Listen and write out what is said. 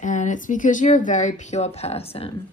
And it's because you're a very pure person.